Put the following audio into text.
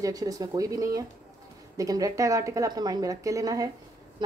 Rejection इसमें कोई भी नहीं है, लेकिन red tag article आपने माइंड में रख के लेना है।